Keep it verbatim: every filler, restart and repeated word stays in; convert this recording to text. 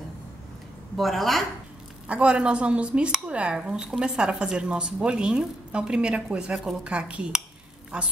Bora lá? Agora, nós vamos misturar, vamos começar a fazer o nosso bolinho. Então, primeira coisa, vai colocar aqui.